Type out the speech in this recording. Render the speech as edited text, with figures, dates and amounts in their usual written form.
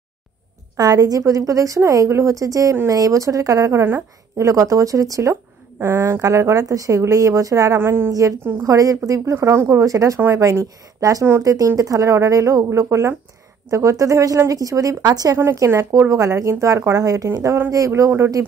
আর এই যে প্রদীপগুলো দেখছো না, এগুলো হচ্ছে যে এবছরের কালার করা না, এগুলো গত বছরের ছিল কালার করা। তো সেগুলোই এবছর। আর আমার নিজের ঘরে যে প্রদীপগুলো রং করবো সেটা সময় পাইনি। লাস্ট মুহূর্তে 3টে থালার অর্ডার এলো, ওগুলো করলাম। তো করতে ভেবেছিলাম যে কিছু প্রদীপ আছে এখনও কেনা, করবো কালার, কিন্তু আর করা হয়ে ওঠেনি। তো ভাবলাম যে এগুলো মোটামুটি।